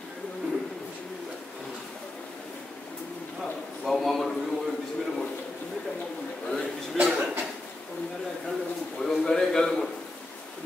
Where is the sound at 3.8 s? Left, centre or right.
Centre.